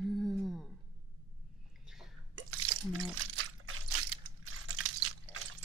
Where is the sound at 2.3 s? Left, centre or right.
Right.